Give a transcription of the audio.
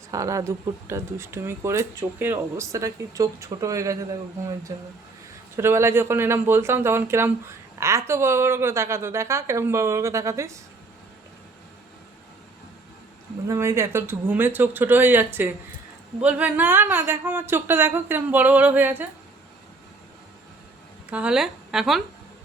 সারা দুপুরটা দুষ্টুমি করে চোখের অবস্থাটা কি, চোখ ছোট হয়ে গেছে দেখো ঘুমের জন্য। ছোটোবেলায় যখন এরম বলতাম তখন কিরম এত বড় বড় করে তাকাতো, দেখা কিরম বড় বড় করে তাকাতিস। বলতাম এই এত ঘুমে চোখ ছোট হয়ে যাচ্ছে, বলবে না না দেখো আমার চোখটা দেখো কিরম বড় বড় হয়ে আছে। তাহলে এখন।